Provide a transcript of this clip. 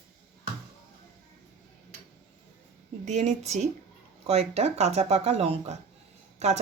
দিয়ে নিচ্ছি কয়েকটা কাঁচা পাকা লঙ্কা। কাঁচা।